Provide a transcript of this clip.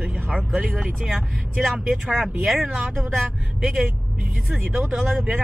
休息，好好隔离隔离，尽量别传染别人了，对不对？别给自己都得了，就别让。